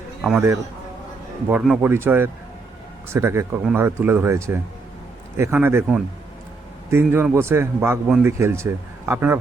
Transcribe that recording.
আমাদের বর্ণ পরিচয়ের সেটাকে কেমনভাবে তুলে ধরেছে। এখানে দেখুন তিনজন বসে বাঘবন্দি খেলছে। আপনারা।